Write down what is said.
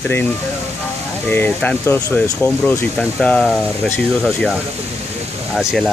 Tantos escombros y tantos residuos hacia la.